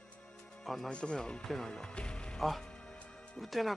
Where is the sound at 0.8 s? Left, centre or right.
Centre.